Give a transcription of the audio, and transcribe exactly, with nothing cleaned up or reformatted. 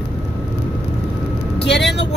Get in the